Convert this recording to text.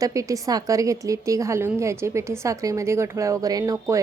तर पिठी साखर घेतली, ती घालून घ्यायची. पिठी साखरेमध्ये गठुळा वगैरे नको आहे.